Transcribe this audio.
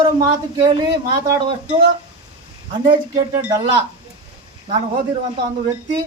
ಮಾತು ಕೇಳಿ ಮಾತಾಡುವಷ್ಟು ಅನ್ಎಜುಕೇಟೆಡ್ ಅಲ್ಲ. ನಾನು ಓದಿರುವಂಥ ಒಂದು ವ್ಯಕ್ತಿ.